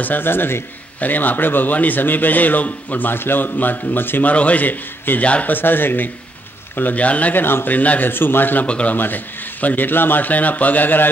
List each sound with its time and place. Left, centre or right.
0.0 s a man's voice: left
1.0 s a man's voice: left
3.1 s a man's voice: left
4.3 s speech: left
5.5 s a man's voice: left
6.8 s speech: left
7.3 s a man's voice: left
7.7 s speech: left
8.0 s a man's voice: left
8.6 s speech: left
8.9 s a man's voice: left